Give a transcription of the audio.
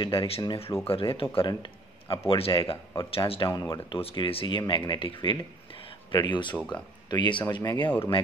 Direction में flow कर रहे हैं तो करंट अपवर्ड जाएगा और चार्ज डाउनवर्ड, तो उसकी वजह से ये magnetic field produce होगा। तो ये समझ में आ गया। और।